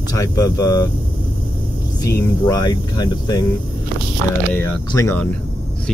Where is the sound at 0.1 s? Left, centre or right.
Centre.